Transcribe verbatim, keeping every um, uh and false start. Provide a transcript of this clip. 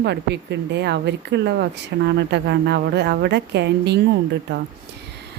പഠിപ്പിക്കുന്നുണ്ട്. അവർക്കുള്ള ഭക്ഷണമാണ് കേട്ടോ കാണുന്നത്. അവിടെ അവിടെ ക്യാൻറ്റീനും ഉണ്ട് കേട്ടോ.